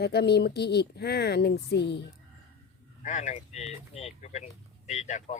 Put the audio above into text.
แล้วก็มีเมื่อกี้อีก514 514นี่คือเป็นตีจากความ